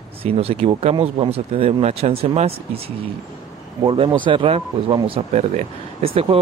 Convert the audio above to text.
Si nos equivocamos vamos a tener una chance más y si volvemos a errar, pues vamos a perder. Este juego.